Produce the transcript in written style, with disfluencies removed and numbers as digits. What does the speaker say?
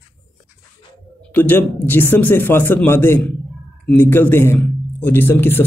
तो जब जिस्म से फासिद मादे निकलते हैं और जिस्म की।